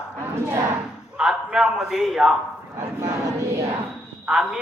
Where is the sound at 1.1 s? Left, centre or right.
Centre.